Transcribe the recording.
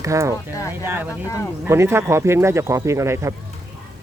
ข้าว เจอให้ได้วันนี้ต้องอยู่ วันนี้ถ้าขอเพลงได้จะขอเพลงอะไรครับ